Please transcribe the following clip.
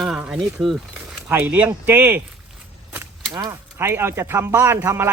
อันนี้คือไผ่เลี้ยงเจ นะใครเอาจะทำบ้านทำอะไร